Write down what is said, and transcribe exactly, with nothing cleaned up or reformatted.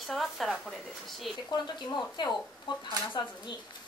下だったらこれですし、でこの時も手をポッと離さずに。